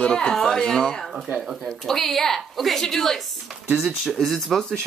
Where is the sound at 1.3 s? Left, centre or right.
Centre.